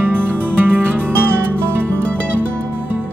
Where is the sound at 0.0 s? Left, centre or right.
Right.